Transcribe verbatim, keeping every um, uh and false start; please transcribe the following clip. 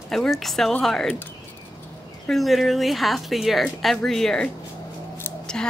I work so hard for literally half the year, every year, to have.